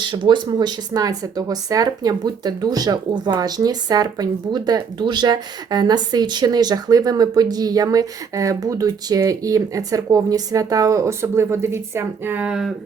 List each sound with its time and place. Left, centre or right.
0.0 s speech: right
0.6 s speech: right
12.5 s speech: centre